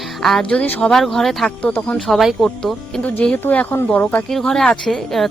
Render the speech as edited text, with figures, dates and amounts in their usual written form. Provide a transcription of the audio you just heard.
আর যদি সবার ঘরে থাকতো তখন সবাই করতো, কিন্তু যেহেতু এখন বড় কাকির ঘরে আছে,